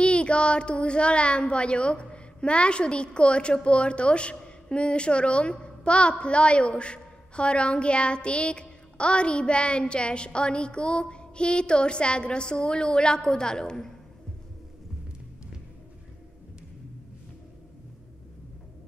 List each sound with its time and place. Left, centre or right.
0.0 s a woman's voice: left